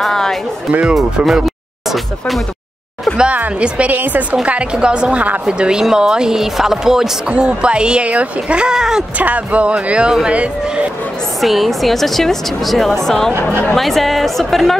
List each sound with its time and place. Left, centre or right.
0.0 s music: centre
0.7 s speech: right
0.9 s speech: centre
3.1 s speech: centre
3.5 s speech: right
3.9 s a woman's voice: right
4.5 s speech: right
9.2 s speech: right
11.4 s speech: centre
13.3 s speech: right
13.7 s speech: centre